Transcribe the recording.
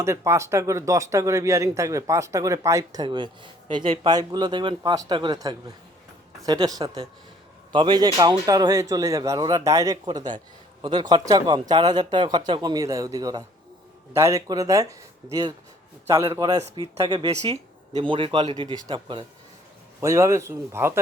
আমাদের 5টা করে 10টা করে বিয়ারিং থাকবে, 5টা করে পাইপ থাকবে। এই যে এই পাইপগুলো দেখবেন 5টা করে থাকবে সেটের সাথে, তবেই যে কাউন্টার হয়ে চলে যাবে। আর ওরা ডাইরেক্ট করে দেয়, ওদের খরচা কম, 4000 টাকা খরচা কমিয়ে দেয় ওদিকে, ওরা ডাইরেক্ট করে দেয়, দিয়ে চালের কড়ায় স্পিড থাকে বেশি, দিয়ে মুড়ির কোয়ালিটি ডিস্টার্ব করে। ওইভাবে ভাওতা।